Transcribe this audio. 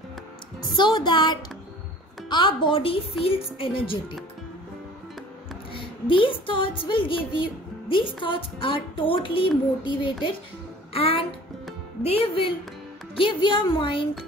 so that our body feels energetic. These thoughts are totally motivated and they will give your mind